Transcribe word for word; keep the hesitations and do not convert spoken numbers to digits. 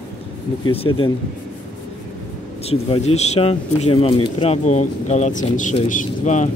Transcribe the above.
Bóg jest jeden, trzy dwadzieścia. Później mamy prawo, Galacjan sześć dwa.